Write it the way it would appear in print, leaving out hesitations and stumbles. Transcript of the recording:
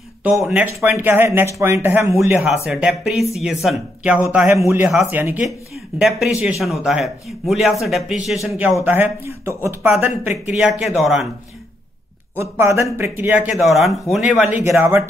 तो next point क्या है? नेक्स्ट पॉइंट है मूल्यह्रास, डेप्रीसिएशन। क्या होता है मूल्यह्रास, यानी कि डेप्रीसिएशन होता है। मूल्यह्रास डेप्रीसिएशन क्या होता है? तो उत्पादन प्रक्रिया के दौरान होने वाली गिरावट।